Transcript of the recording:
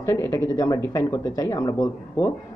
এটাকে যদি আমরা ডিফাইন করতে চাই, আমরা বলবো।